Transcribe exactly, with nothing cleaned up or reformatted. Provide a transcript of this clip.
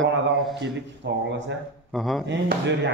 Xonadan olib keldik, xudo xohlasa. Aha. Eng zo'r.